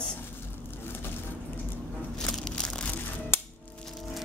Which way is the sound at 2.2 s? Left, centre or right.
Centre.